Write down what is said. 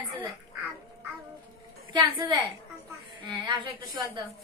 কে আনছে যে? হ্যাঁ, আসো, একটা সোহাগ দাও।